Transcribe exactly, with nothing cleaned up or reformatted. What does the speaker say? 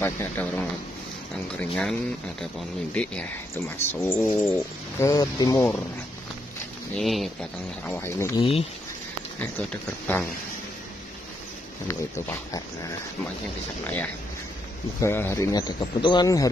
Ada warung angkringan, ada pohon mindik ya, itu masuk ke timur. Nih belakang sawah ini, nah, itu ada gerbang. Untuk itu pagar. Nah, semuanya di sana ya. Semoga hari ini ada keberuntungan. Hari